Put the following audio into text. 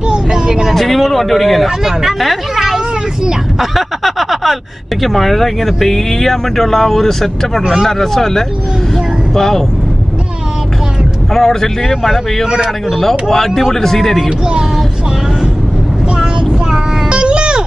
ജിനിമോള് വണ്ടി ഓടിക്കാനാ. എനിക്ക് മഴ ഇങ്ങനെ പെയ്യാൻ വേണ്ടിയുള്ള ആ ഒരു സെറ്റപ്പ് ഉണ്ടല്ലോ, എന്നാ രസമല്ലേ. വാവോ, നമ്മളവിടെ ചെല്ലുകയും മഴ പെയ്യുമ്പോഴാണെങ്കിലുണ്ടല്ലോ അടിപൊളി ഒരു സീനായിരിക്കും.